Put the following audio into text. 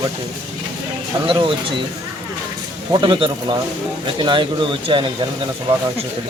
కాబట్టి అందరూ వచ్చి కూటమి తరపున ప్రతి నాయకుడు వచ్చి ఆయన జన్మదిన శుభాకాంక్షలు.